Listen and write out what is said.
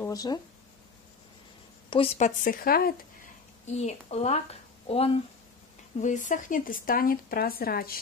Тоже. Пусть подсыхает, и лак, он высохнет и станет прозрачным.